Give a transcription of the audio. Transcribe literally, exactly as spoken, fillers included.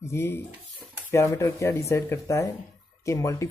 ये पैरामीटर क्या डिसाइड करता है कि मल्टी।